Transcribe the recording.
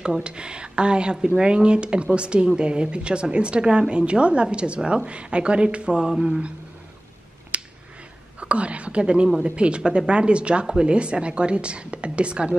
Coat. I have been wearing it and posting the pictures on Instagram, and y'all love it as well. I got it from, oh God, I forget the name of the page, but the brand is Jack Wills, and I got it at discount.